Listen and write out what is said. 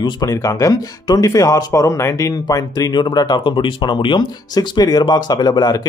Use பண்ணியிருக்காங்க. 25 hours பவரும் 19.3 Newton metre டார்க்கும் produce பண்ண முடியும். 6 speed gear box அவைலபிளா இருக்கு.